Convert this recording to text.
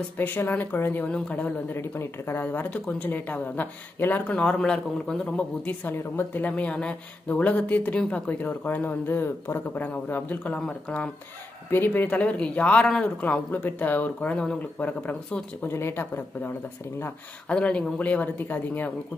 ஸ்பெஷலான குழந்தைய வந்து உங்க கடவுள் வந்து ரெடி பண்ணிட்டு இருக்காரு. அது வரதுக்கு கொஞ்சம் லேட் ஆகுது தான். எல்லாருக்கும் நார்மலாக இருக்கும். உங்களுக்கு வந்து ரொம்ப புத்திசாலி, ரொம்ப திறமையான, இந்த உலகத்தையே திரும்பி பார்க்க வைக்கிற ஒரு குழந்தை வந்து பிறக்க போகிறாங்க. ஒரு அப்துல் கலாமாக இருக்கலாம், பெரிய பெரிய தலைவர்கள் யாரானாலும் இருக்கலாம். அவ்வளோ பெரிய ஒரு குழந்தை வந்து உங்களுக்கு பிறக்க போகிறாங்க. ஸோ கொஞ்சம் லேட்டாக பிறக்க போகுது, அவ்வளோதான், சரிங்களா? அதனால் நீங்கள் உங்களையே வருத்திக்காதீங்க. உங்களுக்கு.